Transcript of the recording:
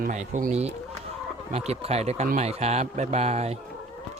ใหม่พรุ่งนี้ มาเก็บไข่ด้วยกันใหม่ครับ บ๊ายบาย